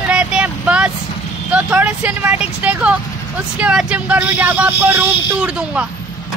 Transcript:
रहते हैं बस। तो थोड़े सिनेमैटिक्स देखो, उसके बाद जिम कॉर्बेट जाकर आपको रूम टूर दूंगा।